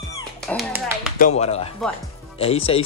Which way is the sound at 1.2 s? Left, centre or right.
Left.